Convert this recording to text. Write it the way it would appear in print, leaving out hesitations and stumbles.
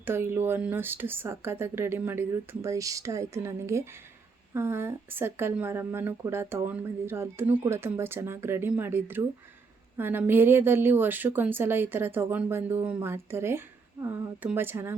ಇಲ್ವೋ ಅನ್ನೋಷ್ಟು ಸಖತ್ತಾಗಿ ರೆಡಿ ಮಾಡಿದರು. ತುಂಬ ಇಷ್ಟ ಆಯಿತು ನನಗೆ. ಸರ್ಕಲ್ ಮಾರಮ್ಮನೂ ಕೂಡ ತೊಗೊಂಡು ಬಂದಿದ್ದರು, ಅದನ್ನು ಕೂಡ ತುಂಬ ಚೆನ್ನಾಗಿ ರೆಡಿ ಮಾಡಿದರು. ನಮ್ಮ ಏರಿಯಾದಲ್ಲಿ ವರ್ಷಕ್ಕೊಂದ್ಸಲ ಈ ಥರ ತೊಗೊಂಡು ಬಂದು ಮಾಡ್ತಾರೆ, ತುಂಬ ಚೆನ್ನಾಗಿ.